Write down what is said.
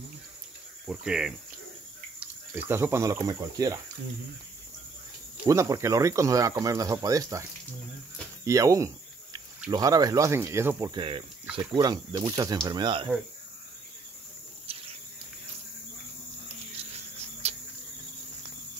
Porque esta sopa no la come cualquiera. Una, porque los ricos no van a comer una sopa de esta. Y aún los árabes lo hacen, y eso porque se curan de muchas enfermedades. Sí.